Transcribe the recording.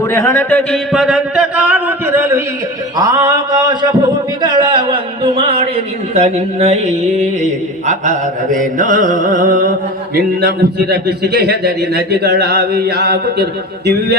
ಹಣತೆ ದೀಪದಂತೆ ಕಾಣುತ್ತಿರಲು ಹೀಗೆ ಆಕಾಶ ಭೂಮಿಗಳ ಒಂದು ಮಾಡಿ ನಿಂತ ನಿನ್ನ ಈ ಆಕಾರವೇನೋ? ನಿನ್ನ ಉಸಿರ ಬಿಸಿಗೆ ಹೆದರಿ ನದಿಗಳಾವಿಯಾಗುತ್ತಿರು ದಿವ್ಯ.